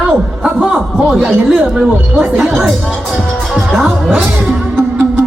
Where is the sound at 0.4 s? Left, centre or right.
Centre.